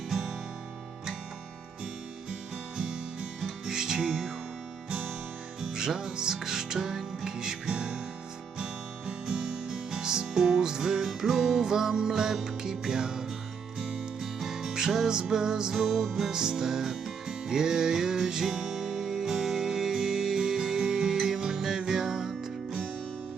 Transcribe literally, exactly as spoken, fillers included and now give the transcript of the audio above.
Ścichł wrzask szczęki śpiew, z ust wypluwam lepki piach, przez bezludny step wieje zimny wiatr.